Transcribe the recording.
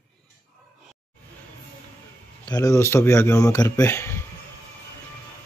Hello दोस्तों, अभी आ गया हूँ मैं घर पे।